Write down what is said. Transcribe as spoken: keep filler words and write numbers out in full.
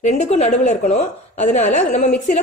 ரெண்டுக்கும் நடுவில் இருக்கணும். அதனால நம்ம மிக்சியில.